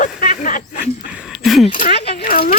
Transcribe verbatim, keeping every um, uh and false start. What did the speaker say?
หากันเข้ามา.